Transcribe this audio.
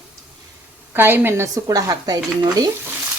ಕಾಯಿ ಮೆಣಸು ಕೂಡ ಹಾಕ್ತಾ ಇದ್ದೀನಿ ನೋಡಿ.